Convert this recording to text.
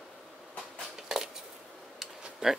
Alright,